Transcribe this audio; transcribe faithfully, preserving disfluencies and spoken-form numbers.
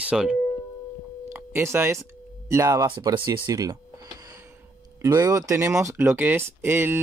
Sol. Esa es la base, por así decirlo. Luego tenemos lo que es el